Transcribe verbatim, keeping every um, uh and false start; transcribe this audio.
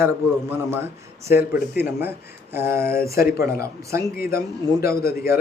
அதிகாரப்பூர்வமாக நம்ம செயல்படுத்தி நம்ம சரி பண்ணலாம். சங்கீதம் மூன்றாவது அதிகாரம்.